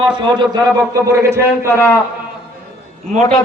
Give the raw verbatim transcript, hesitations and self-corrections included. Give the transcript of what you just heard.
সহযোদ্ধারা বক্তব্য রেখেছেন, তারা মোটা।